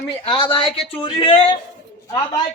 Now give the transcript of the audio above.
આ બાઈકે ચોરી હે, આ બાઈક.